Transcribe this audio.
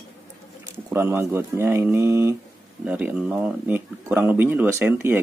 Ukuran maggotnya ini dari 0 nih kurang lebihnya 2 cm ya.